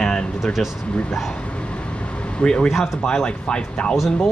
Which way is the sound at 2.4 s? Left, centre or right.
Left.